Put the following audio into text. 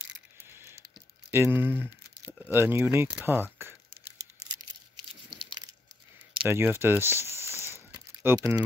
In a unique pack that you have to open.